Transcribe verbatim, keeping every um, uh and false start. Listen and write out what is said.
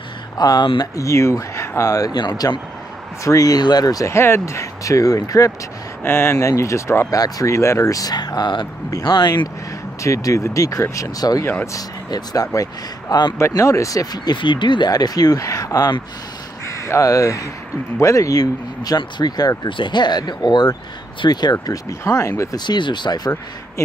Um, you, uh, you know, jump three letters ahead to encrypt, and then you just drop back three letters uh, behind to do the decryption. So, you know, it's, it's that way. Um, but notice if, if you do that, if you, um, uh, whether you jump three characters ahead or three characters behind with the Caesar cipher,